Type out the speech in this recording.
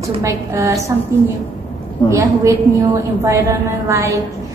To make something new, yeah, with new environment like.